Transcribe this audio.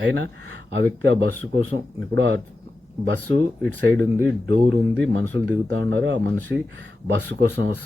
అయినా ఆ వ్యక్తి ఆ బస్సు కోసం, ఇప్పుడు ఆ బస్సు ఇటు సైడ్ ఉంది, డోర్ ఉంది, మనుషులు దిగుతూ ఉన్నారు. ఆ మనిషి బస్సు కోసం.